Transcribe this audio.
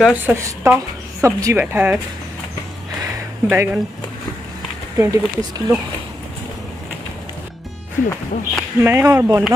सस्ता सब्जी बैठा है, बैगन 20 रुपीज़ किलो। मैं और बोलना।